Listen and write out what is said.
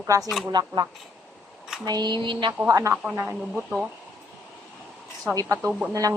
Klaseng bulaklak. May nakuha na ako na ano, buto. So, ipatubo na lang.